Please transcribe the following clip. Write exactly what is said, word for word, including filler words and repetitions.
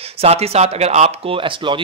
साथ ही साथ अगर आपको एस्ट्रोलॉजी।